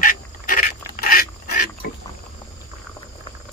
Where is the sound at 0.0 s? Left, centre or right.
Left.